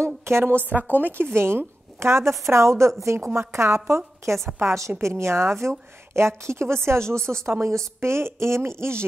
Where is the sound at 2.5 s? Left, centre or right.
Right.